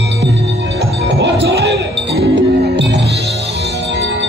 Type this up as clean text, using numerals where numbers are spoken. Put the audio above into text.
Ojo.